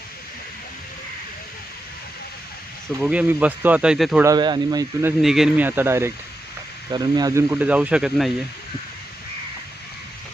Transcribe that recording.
So बघूया, मी बसतो आता इथे थोडा वेळ आणि मग इथूनच निघेन मी आता डायरेक्ट, कारण मी अजून कुठे जाऊ शकत नाही आहे.